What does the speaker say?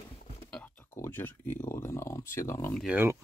Evo, također i ovdje na ovom sjedalnom dijelu.